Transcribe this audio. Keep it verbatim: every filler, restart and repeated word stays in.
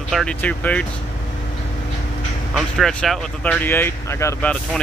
The thirty-two pooch. I'm stretched out with the thirty-eight. I got about a twenty.